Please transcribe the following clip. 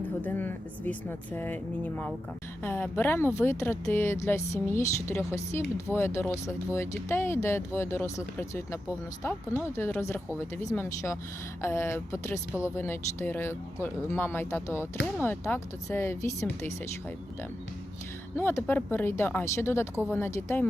Годин, звісно, це мінімалка. Беремо витрати для сім'ї з чотирьох осіб, двоє дорослих, двоє дітей, де двоє дорослих працюють на повну ставку. Ну, от розраховуйте. Візьмемо, що по 3,5-4 мама і тато отримують, так, то це 8 тисяч хай буде. Ну, а тепер перейдемо. А, ще додатково на дітей.